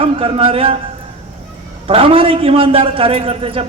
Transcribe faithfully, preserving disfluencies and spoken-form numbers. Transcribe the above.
काम करणाऱ्या प्रामाणिक इमानदार कार्यकर्त्याच्या.